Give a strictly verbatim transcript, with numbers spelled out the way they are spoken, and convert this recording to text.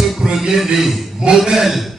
Premier-né, modèle.